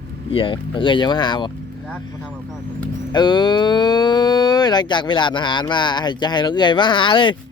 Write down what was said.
เอียงน้องเอ๋ยยังมาหาบ่ รักมาทำกับข้าว เออหลังจากไปร้านอาหารมาให้จะให้น้องเอ๋ยมาหาเลย